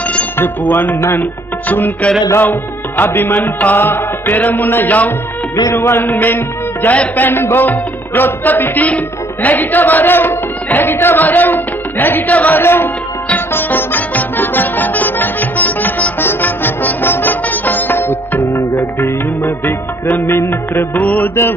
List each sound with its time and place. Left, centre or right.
0.4 s music: left
1.7 s music: left
3.0 s music: left
5.7 s music: left
12.6 s music: left